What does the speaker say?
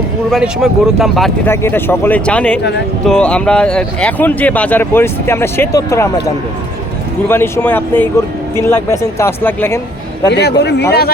কুরবানির সময় গরুর দাম বাড়তি থাকে, এটা সকলেই জানে। তো আমরা এখন যে বাজারের পরিস্থিতি, আমরা সে তথ্যটা আমরা জানবো। কুরবানির সময় আপনি এই গরু 3 লাখ বেচেন, 4 লাখ লেখেন, এটা গরু।